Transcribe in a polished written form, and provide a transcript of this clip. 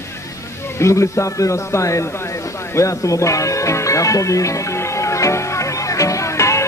Musically soft in a style. We have some bars. Now come in.